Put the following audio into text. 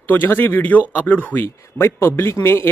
तो जहां से ये वीडियो अपलोड हुई भाई, पब्लिक में।